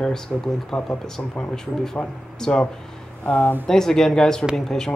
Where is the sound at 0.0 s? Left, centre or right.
Centre.